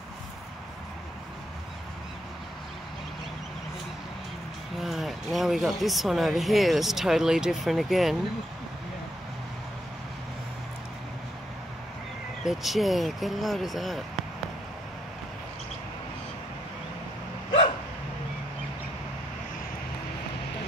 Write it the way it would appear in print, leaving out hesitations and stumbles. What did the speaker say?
Right, now we got this one over here that's totally different again. But yeah, get a load of that.